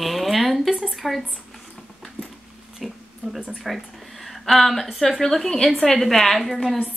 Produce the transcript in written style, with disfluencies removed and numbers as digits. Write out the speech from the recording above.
And business cards. See, little business cards. So if you're looking inside the bag, you're gonna